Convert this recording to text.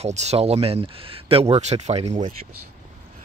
Called Solomon that works at fighting witches.